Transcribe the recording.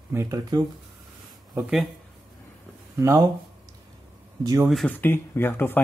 Meter cube. Okay, now GOV50 we have to find.